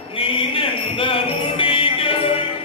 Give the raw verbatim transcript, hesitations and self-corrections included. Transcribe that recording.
ನೀನೆಂದ ನುಡಿಗೆ.